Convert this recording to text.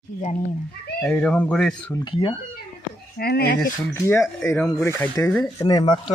জানি না। এইরকম করে সুলকিয়া, এই যে সুলকিয়া এইরকম করে খাইতে হইবে। এনে মাখটা।